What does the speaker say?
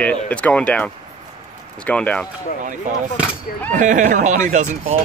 It's going down. It's going down. Ronnie falls. Ronnie doesn't fall.